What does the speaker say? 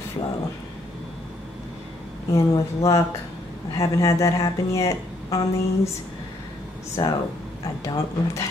Flow. And with luck, I haven't had that happen yet on these, so I don't want that.